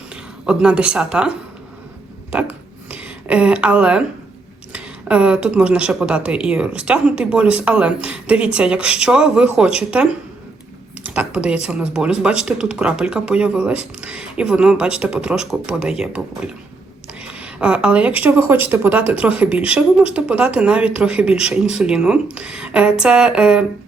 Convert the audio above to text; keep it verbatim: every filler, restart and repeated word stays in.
Одна десята. Так? Е, але е, тут можна ще подати і розтягнутий болюс, але дивіться, якщо ви хочете. Так, подається у нас болюс, бачите, тут крапелька появилась, і воно, бачите, потрошку подає поволі. Е, Але якщо ви хочете подати трохи більше, ви можете подати навіть трохи більше інсуліну. Е, Це е,